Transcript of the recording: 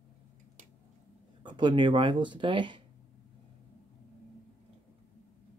A couple of new arrivals today.